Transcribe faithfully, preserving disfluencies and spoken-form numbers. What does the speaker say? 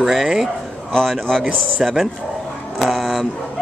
On August seventh. Um,